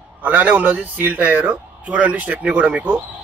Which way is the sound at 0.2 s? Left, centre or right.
Right.